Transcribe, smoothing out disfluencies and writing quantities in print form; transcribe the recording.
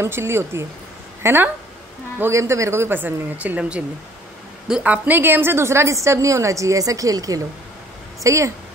Chilli होती है, है ना? वो गेम तो मेरे को भी पसंद नहीं है, चिल्लम चिल्ली। अपने गेम से दूसरा डिस्टर्ब नहीं होना चाहिए, ऐसा खेल खेलो, सही है।